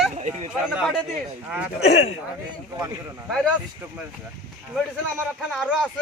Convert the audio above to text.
আমার পাঠিয়ে this. Virus medicine আমার এখানে আরো আছে।